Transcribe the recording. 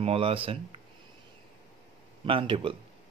Molars and mandible.